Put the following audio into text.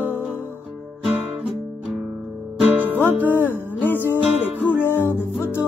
J'ouvre un peu les yeux, les couleurs des photos.